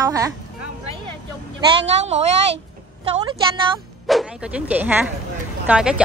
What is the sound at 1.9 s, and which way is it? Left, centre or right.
Speech, right.